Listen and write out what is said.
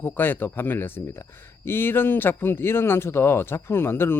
고가에 또 판매를 했습니다. 이런 작품, 이런 난초도 작품을 만들어.